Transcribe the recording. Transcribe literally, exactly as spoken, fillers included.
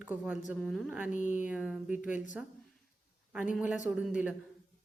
कोफॉलचं म्हणून आणि बी ट्वेल्वचं, आणि मला सोडून दिलं.